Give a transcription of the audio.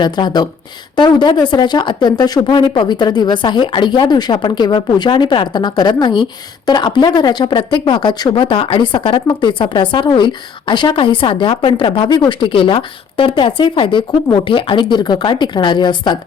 राहतं. तर उद्या दसऱ्याच्या अत्यंत शुभ आणि पवित्र दिवस आहे आणि या दिवशी आपण केवळ पूजा आणि प्रार्थना करत नाही, तर आपल्या घराच्या प्रत्येक भागात शुभता आणि सकारात्मकतेचा प्रसार होईल अशा काही साध्या पण प्रभावी गोष्टी केल्या तर त्याचे फायदे खूप मोठे आणि दीर्घकाळ टिकणारे असतात.